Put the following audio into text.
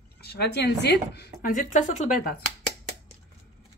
اش غادي نزيد؟ غنزيد 3 البيضات.